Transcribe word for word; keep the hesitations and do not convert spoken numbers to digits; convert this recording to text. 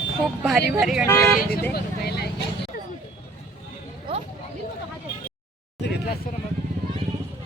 खूप भारी भारी गणपती तिथे. घेतला असतं ना मग.